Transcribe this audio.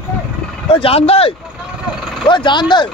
ओ जान दे, ओ जान दे।